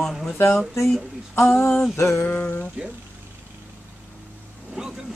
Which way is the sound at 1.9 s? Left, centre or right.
Left.